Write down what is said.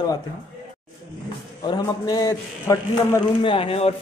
करवाते हैं। और हम अपने 13 नंबर रूम में आए हैं और।